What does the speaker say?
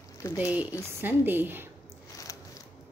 Today is Sunday.